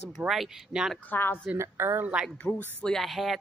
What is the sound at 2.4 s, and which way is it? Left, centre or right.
Speech, left.